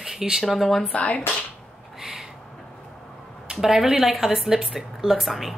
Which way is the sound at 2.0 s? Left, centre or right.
Centre.